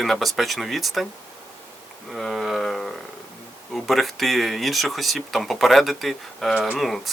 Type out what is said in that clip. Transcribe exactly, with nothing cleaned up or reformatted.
На безпечну відстань, е, уберегти інших осіб, там, попередити. Е, Ну,